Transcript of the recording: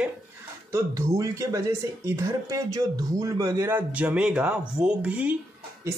तो धूल के वजह से इधर पे जो धूल वगैरह जमेगा वो भी।